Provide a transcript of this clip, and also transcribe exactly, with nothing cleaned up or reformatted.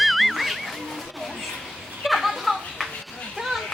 กลับมาเถอะ